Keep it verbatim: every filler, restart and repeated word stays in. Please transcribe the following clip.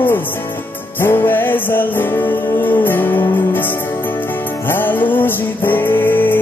Tu és a luz, a luz de Deus.